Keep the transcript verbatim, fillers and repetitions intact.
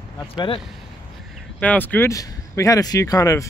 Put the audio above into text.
That's about it. No, it's good. We had a few kind of